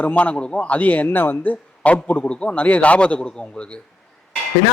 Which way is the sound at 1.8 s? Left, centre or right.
Left.